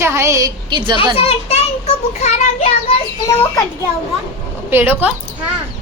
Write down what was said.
है एक की जगन. ऐसा लगता है इनको बुखार आ गया होगा, इसके लिए वो कट गया होगा. पेड़ों को. हाँ.